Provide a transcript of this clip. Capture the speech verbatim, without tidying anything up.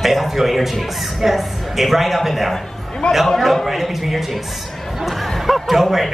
They have to go in your cheeks. Yes. It right up in there. No, no, right in between your cheeks. Don't worry.